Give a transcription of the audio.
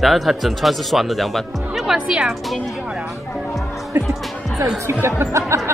然后它整串是酸的，怎么办？没有关系啊，给你就好了啊。这很去的。